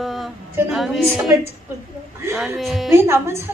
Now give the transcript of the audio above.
저는 아멘. 음성을 찾고 아멘. 왜 나만